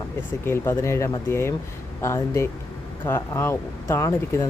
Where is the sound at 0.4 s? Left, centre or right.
Centre.